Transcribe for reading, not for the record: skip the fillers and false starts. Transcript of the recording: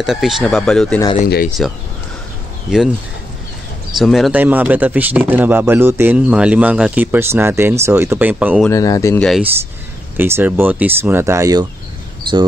Betta fish na babalutin natin, guys. So, yun. So meron tayong mga betta fish dito na babalutin, mga limang ka-keepers natin. So ito pa yung panguna natin, guys. Kay Sir Botis muna tayo. So